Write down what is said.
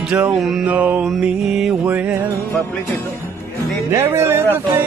Don't know me well. Never little.